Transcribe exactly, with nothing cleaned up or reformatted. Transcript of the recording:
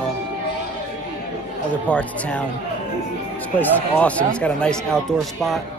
Other parts of town. This place is awesome. It's got a nice outdoor spot.